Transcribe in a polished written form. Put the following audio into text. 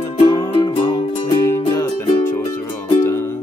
The barn, I'm all cleaned up and my chores are all done.